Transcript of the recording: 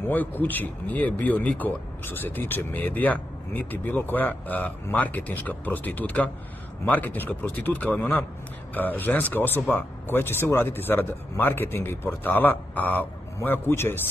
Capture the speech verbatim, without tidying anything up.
Mojoj kući nije bio niko što se tiče medija, niti bilo koja a, marketinška prostitutka. Marketinška prostitutka vam je ona a, ženska osoba koja će sve uraditi zarad marketinga i portala, a moja kuća je.